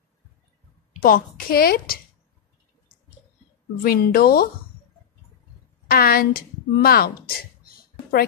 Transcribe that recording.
pocket, window and mouth.